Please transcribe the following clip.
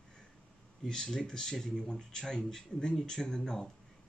You select the setting you want to change and then you turn the knob.